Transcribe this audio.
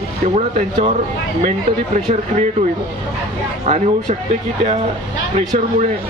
तेवढा त्यांच्यावर mentally pressure create होईल आणि होऊ शकते की त्या प्रेशरमुळे.